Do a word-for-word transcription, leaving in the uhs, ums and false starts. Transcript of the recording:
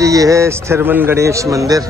ये है स्थिरमन गणेश मंदिर।